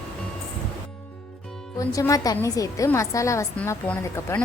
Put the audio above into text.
கொஞ்சமாக தண்ணி சேர்த்து மசாலா வாசனைலாம் போனதுக்கப்புறம்.